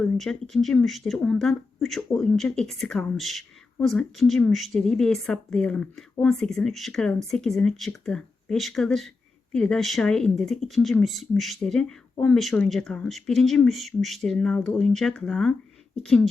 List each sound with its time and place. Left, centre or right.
0.0 s speech: centre